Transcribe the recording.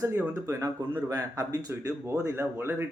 அஞ்சலியை வந்து இப்போ நான் கொன்னுருவேன் அப்படின்னு சொல்லிட்டு போதையில உளறிட்டு.